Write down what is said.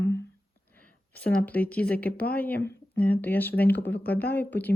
Все на плиті закипає, то я швиденько повикладаю, потім.